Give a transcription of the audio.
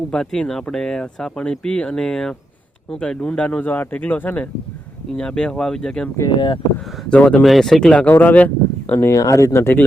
ઊભા થઈને આપણે ચા પાણી પી અને શું કહે, ડુંડાનો જો આ ઢગલો છે ને, અહીંયા બેહવા આવી જાય, કેમ કે જો તમે અહીંયા શેકલા કવરાવે અને આ રીતના ઢગલા.